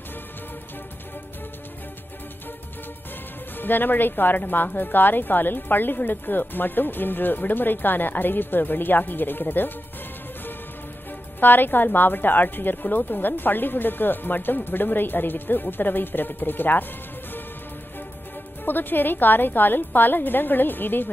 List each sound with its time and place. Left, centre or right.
3.5 s a woman's voice: left
11.3 s a woman's voice: left
18.7 s a woman's voice: left